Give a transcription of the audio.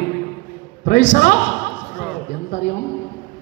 Praise the Lord. എന്തറിയണം?